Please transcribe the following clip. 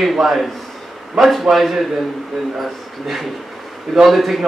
Wise, much wiser than us today, with all the technology.